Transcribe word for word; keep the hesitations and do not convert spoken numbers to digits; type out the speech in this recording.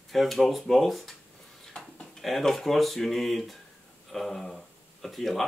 Have those both. And of course you need uh, a T L R.